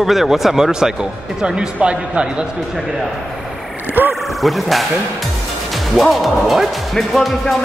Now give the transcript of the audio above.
Over there, what's that motorcycle? It's our new spy Ducati. Let's go check it out. What just happened? What? Oh, what? McLovin found